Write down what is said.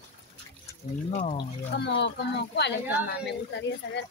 No, ya. ¿Como cuáles, mamá? Me gustaría saber.